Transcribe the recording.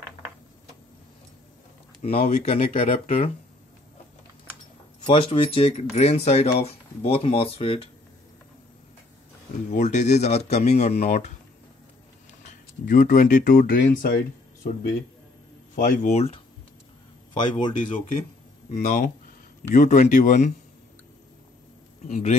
Now we connect adapter. First we check drain side of both MOSFET. Voltages are coming or not. U22 drain side should be 5 volt. 5 volt is okay. Now U21 drain.